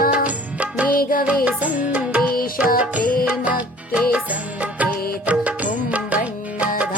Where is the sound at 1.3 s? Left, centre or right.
Right.